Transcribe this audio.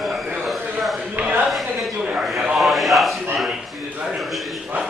Oh, yeah, that's funny.